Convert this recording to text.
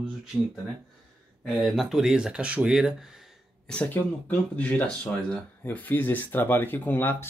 Uso tinta, né? Natureza, cachoeira. Esse aqui é no campo de girassóis, né? Eu fiz esse trabalho aqui com lápis.